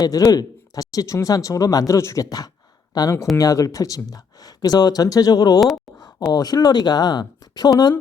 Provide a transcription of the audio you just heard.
애들을 다시 중산층으로 만들어 주겠다라는 공약을 펼칩니다. 그래서 전체적으로 힐러리가 표는